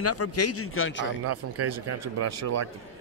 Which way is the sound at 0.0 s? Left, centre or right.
Left.